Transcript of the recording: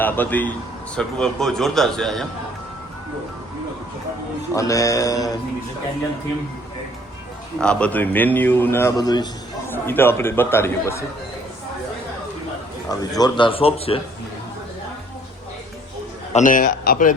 આ બધી સગવડ બહુ જોરદાર છે અહીંયા. અને આ બધું મેન્યુ ને આ બધું એ તો આપણે બતાડીએ પછી. આવી જોરદાર શોપ છે અને આપણે.